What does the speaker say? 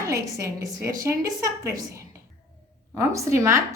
Like చేయండి, share చేయండి, subscribe చేయండి. ఓం శ్రీమాత్.